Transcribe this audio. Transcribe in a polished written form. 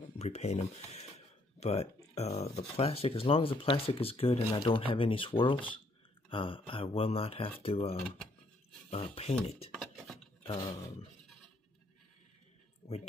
repaint them. But the plastic, as long as the plastic is good and I don't have any swirls, I will not have to paint it. We